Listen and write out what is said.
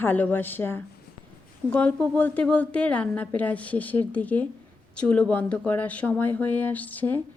ভালোবাসা। গল্প বলতে বলতে রান্না প্রায় শেষের দিকে, চুলো বন্ধ করার সময় হয়ে আসছে।